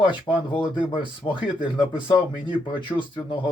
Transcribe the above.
Пан Володимир Смотритель написав мені про чувственного.